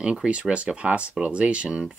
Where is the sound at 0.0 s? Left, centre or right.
Centre.